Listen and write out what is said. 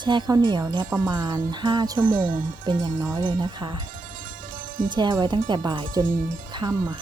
แช่ข้าวเหนียวเนี่ยประมาณ 5 ชั่วโมงเป็นอย่างน้อยเลยนะคะ แช่ไว้ตั้งแต่บ่ายจนค่ำอะ